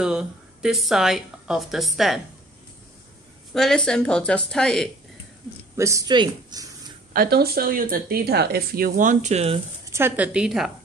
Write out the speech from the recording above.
To this side of the stem. Very simple, just tie it with string. I don't show you the detail. If you want to check the detail.